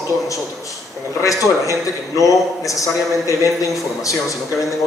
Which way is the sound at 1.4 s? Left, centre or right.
Left.